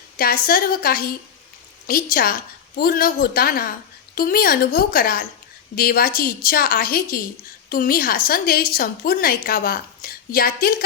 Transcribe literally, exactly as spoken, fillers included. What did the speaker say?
त्या सर्व काही इच्छा पूर्ण होताना तुम्ही अनुभव कराल. देवाची इच्छा आहे की तुम्ही हा संदेश संपूर्ण ऐकावा. यातील.